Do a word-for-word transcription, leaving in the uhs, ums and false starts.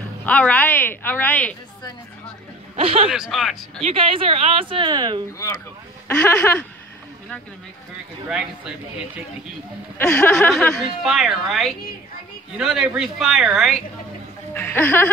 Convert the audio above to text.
All right, all right. The sun is hot. The sun is hot. You guys are awesome. You're welcome. You're not gonna make a very good dragon slayer if you can't take the heat. You know they breathe fire, right? You know they breathe fire, right?